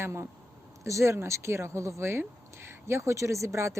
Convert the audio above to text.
Жирна шкіра голови. Я хочу розібрати.